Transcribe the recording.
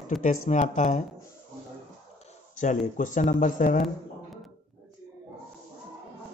Test में आता है। चलिए क्वेश्चन नंबर 7।